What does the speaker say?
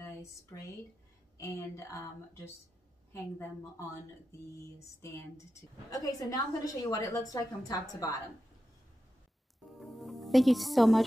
I sprayed and just hang them on the stand. Okay, so now I'm going to show you what it looks like from top to bottom. Thank you so much.